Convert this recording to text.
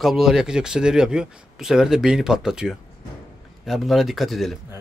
Kablolar yakınca kısa devre yapıyor. Bu sefer de beyni patlatıyor. Yani bunlara dikkat edelim.